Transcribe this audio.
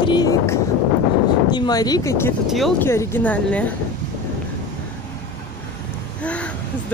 Рик и Мари, какие тут елки оригинальные.